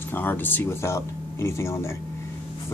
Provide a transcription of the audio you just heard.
It's kind of hard to see without anything on there.